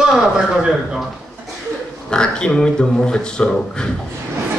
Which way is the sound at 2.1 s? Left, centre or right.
Centre.